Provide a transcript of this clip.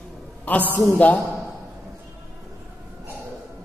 Aslında.